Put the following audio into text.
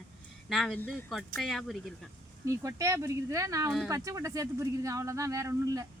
நான் வந்து கொட்டையாக பொறிக்கிருக்கேன். நீ கொட்டையாக பொறிக்கிருக்கிற, நான் வந்து பச்சை கொட்டை சேர்த்து பொறிக்கிருக்கேன், அவ்வளோதான், வேற ஒன்றும் இல்லை.